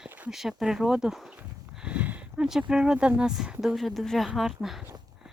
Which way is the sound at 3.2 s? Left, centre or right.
Centre.